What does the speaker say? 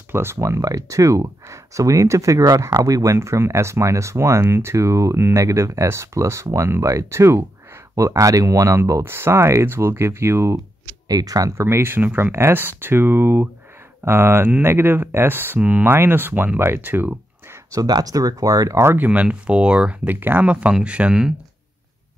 Plus 1 by 2. So we need to figure out how we went from s minus 1 to negative s plus 1 by 2. Well, adding 1 on both sides will give you a transformation from s to negative s minus 1 by 2. So that's the required argument for the gamma function.